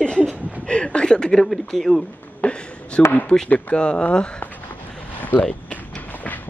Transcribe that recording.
Aku tak tahu kenapa dia KO. So we push the car like.